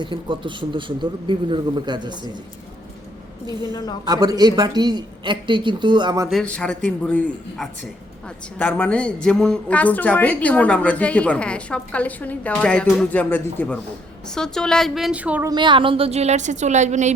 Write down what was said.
দেখেন কত সুন্দর সুন্দর বিভিন্ন রকমের কাজ আছে এই যে। বিভিন্ন নকশা। আবার এই বাটি একটাই কিন্তু আমাদের 3.5 ভরি আছে। তার মানে যেমন ওজন চাবে তেমন আমরা দিতে পারবো। হ্যাঁ, সব কালেকশনই দেওয়া যাবে। চাহিদা অনুযায়ী আমরা দিতে পারবো। সো চলে আসবেন শোরুমে, আনন্দ জুয়েলার্সে চলে আসবেন। এই।